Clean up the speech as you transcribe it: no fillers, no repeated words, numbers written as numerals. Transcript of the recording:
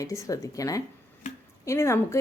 ശ്രദ്ധിക്കണേ. ഇനി നമുക്ക്